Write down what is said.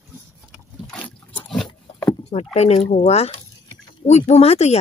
หมดไปหนึ่งหัว อุ้ย ปูม้าตัวใหญ่